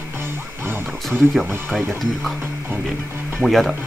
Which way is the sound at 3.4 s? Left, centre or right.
Centre.